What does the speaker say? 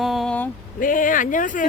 네, 안녕하세요.